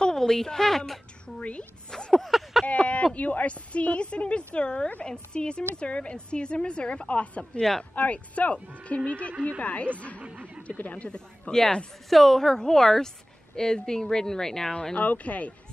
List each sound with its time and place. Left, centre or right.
0.0 s a woman's voice: centre
1.2 s a woman's voice: left
1.9 s a woman's voice: centre
2.2 s a sound: centre
3.2 s a woman's voice: left
11.5 s a woman's voice: centre
12.1 s a woman's voice: centre
14.7 s a woman's voice: left
15.0 s a woman's voice: left